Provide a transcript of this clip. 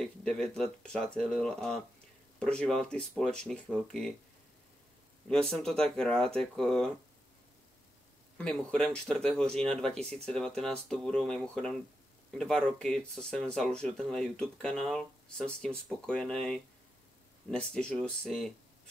9 let přátelil a prožíval ty společné chvilky. Měl jsem to tak rád, jako mimochodem 4. října 2019 to budou mimochodem 2 roky, co jsem založil tenhle YouTube kanál, jsem s tím spokojený, nestěžuju si.